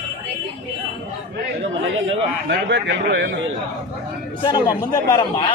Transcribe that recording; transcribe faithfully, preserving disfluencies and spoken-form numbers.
ನಗ್ಬೇಕು ಎಲ್ರು ಏನು. ಹುಸೇನಮ್ಮ, ಮುಂದೆ ಬಾರಮ್ಮ.